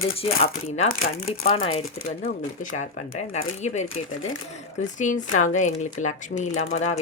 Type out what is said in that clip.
வந்துச்சு அப்படின்னா கண்டிப்பாக நான் எடுத்துகிட்டு வந்து உங்களுக்கு ஷேர் பண்ணுறேன். நிறைய பேர் கேட்டது கிறிஸ்டின்ஸ் நாங்கள், எங்களுக்கு லக்ஷ்மி இல்லாமல் தான்.